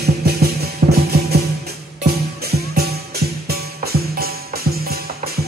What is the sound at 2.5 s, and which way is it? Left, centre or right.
Music, right.